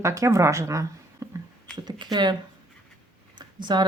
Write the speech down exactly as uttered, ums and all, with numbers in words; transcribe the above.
Так, я вражена, що таке зараз.